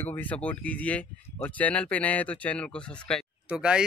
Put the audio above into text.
को भी सपोर्ट कीजिए और चैनल पे नए हैं तो चैनल को सब्सक्राइब। तो गाइस।